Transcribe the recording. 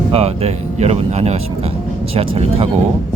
네, 여러분 안녕하십니까. 지하철을 타고